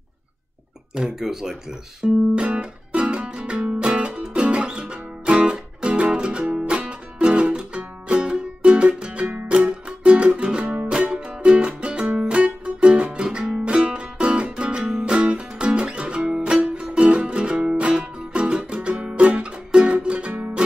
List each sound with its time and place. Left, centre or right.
0.9 s speech: centre
2.0 s guitar: right
2.3 s music: right